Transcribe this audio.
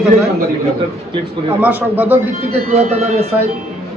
আমার সংবাদের ভিত্তিতে কুড়া থানার এসআই।